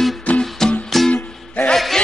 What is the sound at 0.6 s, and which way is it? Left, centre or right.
Music, centre.